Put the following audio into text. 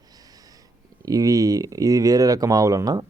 ఇది వేరే రకం ఆవులన్న.